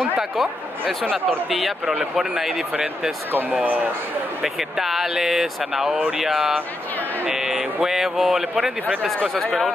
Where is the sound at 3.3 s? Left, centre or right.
Right.